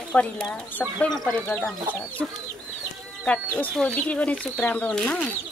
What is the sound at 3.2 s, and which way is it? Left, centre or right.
Speech, centre.